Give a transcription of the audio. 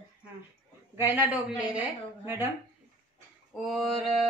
हाँ, गैनाडोग ले रहे मैडम और।